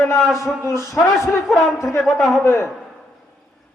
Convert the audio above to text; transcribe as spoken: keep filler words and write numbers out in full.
না, শুধু সরাসরি কোরআন থেকে কথা হবে।